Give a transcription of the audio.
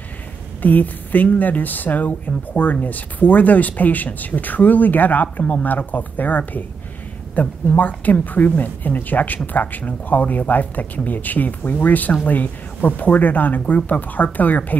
The thing that is so important is for those patients who truly get optimal medical therapy, the marked improvement in ejection fraction and quality of life that can be achieved. We recently reported on a group of heart failure patients.